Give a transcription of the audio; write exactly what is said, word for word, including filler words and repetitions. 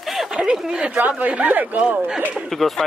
I didn't mean to drop, but you let go. Two girls five.